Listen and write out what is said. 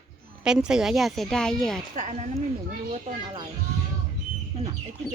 เป็นเสืออย่าเสียดายเหยื่อ แต่อันนั้นไม่หนูไม่รู้ว่าต้นอะไร นั่นน่ะไอ้ที่